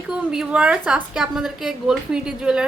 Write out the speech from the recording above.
Viewers, আজকে আপনাদেরকে গোল্ডফিনিটি jewellers.